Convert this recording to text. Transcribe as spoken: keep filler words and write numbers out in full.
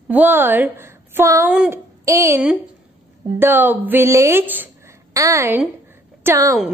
Were found in the village and town.